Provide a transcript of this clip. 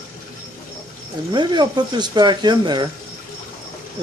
And maybe I'll put this back in there.